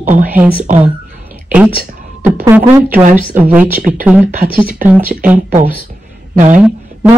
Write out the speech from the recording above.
Or hands-on. 8. The program drives a wedge between participant and boss. 9. No.